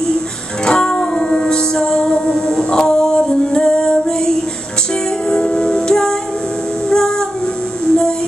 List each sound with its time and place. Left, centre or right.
0.7 s music: centre